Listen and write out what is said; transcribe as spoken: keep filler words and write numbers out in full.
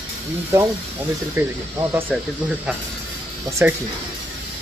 Então, vamos ver se ele fez aqui. Não, tá certo, fez o resultado. Tá certinho.